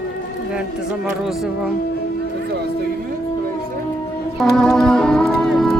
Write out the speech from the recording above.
Гляньте за морозивом. To co, stoimy w kolejce?